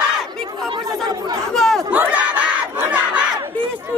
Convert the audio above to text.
प्रशासन मुर्दाबाद।